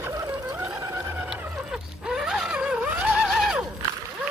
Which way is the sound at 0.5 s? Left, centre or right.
Right.